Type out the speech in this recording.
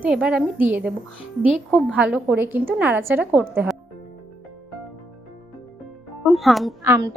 এবার আমি দিয়ে দেব। দিয়ে খুব ভালো করে কিন্তু নাড়াচাড়া করতে হবে। আমটা।